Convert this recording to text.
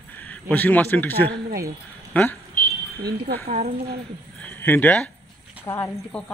ఓ cinema ఇంటికి ఇంటికి ఒక కారు ఉంది వాళ్ళకి. ఏంటే? కారు ఇంటికి ఒక.